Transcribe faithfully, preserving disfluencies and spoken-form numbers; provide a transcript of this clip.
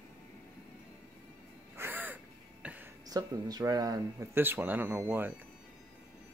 Something's right on with this one. I don't know what.